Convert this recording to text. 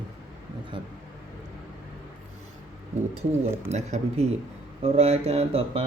นะครับ ปู่ทวดนะครับพี่ๆรายการต่อไป